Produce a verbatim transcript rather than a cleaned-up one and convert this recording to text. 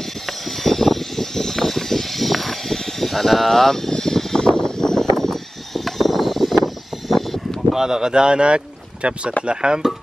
سلام. هذا غدانا كبسة لحم.